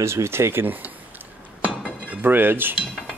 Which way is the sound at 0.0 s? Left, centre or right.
Right.